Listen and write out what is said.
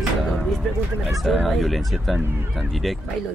A esa violencia tan directa.